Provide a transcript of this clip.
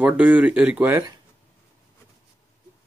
What do you require?